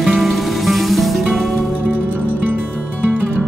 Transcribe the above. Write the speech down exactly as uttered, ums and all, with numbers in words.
(no speech)